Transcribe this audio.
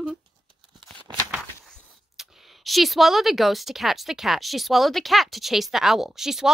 She swallowed the ghost to catch the cat. She swallowed the cat to chase the owl. She swallowed